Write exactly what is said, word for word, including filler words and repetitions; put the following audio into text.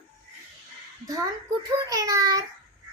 धन कुठून येणार?